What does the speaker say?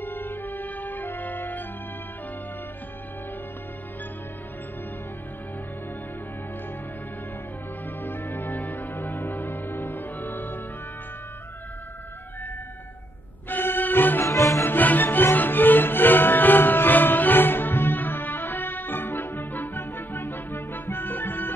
(no speech)